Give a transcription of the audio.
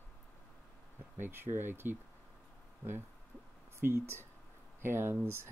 Make sure I keep the feet, hands,